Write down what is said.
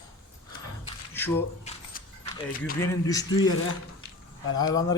Şu gübrenin düştüğü yere, yani hayvanlara.